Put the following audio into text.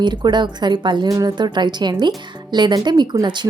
మీరు కూడా ఒకసారి పల్లి నూనెతో ట్రై చేయండి. లేదంటే మీకు నచ్చిన